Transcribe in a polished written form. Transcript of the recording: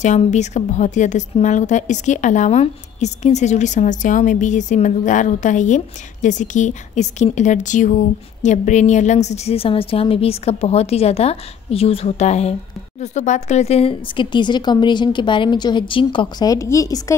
में भी इसका बहुत ही ज़्यादा इस्तेमाल होता है। इसके अलावा स्किन से जुड़ी समस्याओं में भी जैसे मददगार होता है ये, जैसे कि स्किन एलर्जी हो या ब्रेन या लंग्स जैसी समस्याओं में भी इसका बहुत ही ज़्यादा यूज़ होता है। दोस्तों बात कर लेते हैं इसके तीसरे कॉम्बिनेशन के बारे में जो है जिंक ऑक्साइड। ये इसका